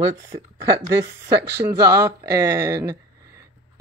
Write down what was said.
Let's cut this sections off and